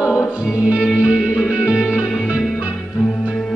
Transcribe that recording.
情。